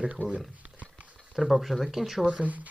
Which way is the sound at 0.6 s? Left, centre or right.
Right.